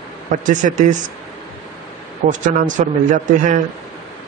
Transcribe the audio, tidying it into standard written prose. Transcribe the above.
25 से 30 question answer मिल जाते हैं।